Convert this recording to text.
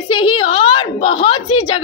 ऐसे ही और बहुत सी जगह।